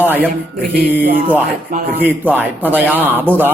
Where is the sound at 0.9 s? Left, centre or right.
Right.